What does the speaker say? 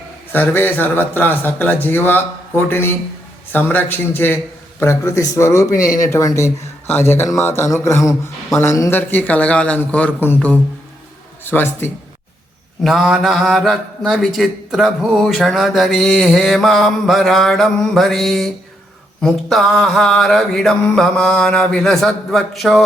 Survey సర్వత్రా సకల జీవకోటిని సంరక్షించే ప్రకృతి స్వరూపిణి అయినటువంటి ఆ జగన్మాత అనుగ్రహం మనందరికీ కలగాలని కోరుకుంటూ స్వస్తి. నానారత్న విచిత్రభూషణధరీ హేమాంబరాడంబరీ ముక్తాహార విడంబమాన విలసద్వక్షో.